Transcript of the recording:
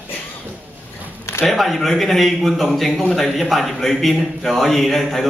第100頁裏邊咧，氣貫動靜功嘅第100頁裏邊咧，就可以咧睇到。